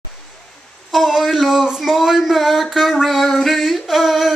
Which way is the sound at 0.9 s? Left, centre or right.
Centre.